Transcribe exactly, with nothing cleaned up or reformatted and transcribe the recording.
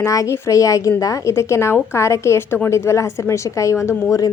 ಚೆನ್ನಾಗಿ ಫ್ರೈ ಆಗಿಂದ ಇದಕ್ಕೆ ನಾವು ಖಾರಕ್ಕೆ ಎಷ್ಟು ತೊಗೊಂಡಿದ್ವಲ್ಲ ಹಸಿರು ಮೆಣಸಿನ್ಕಾಯಿ ಒಂದು ಮೂರರಿಂದ.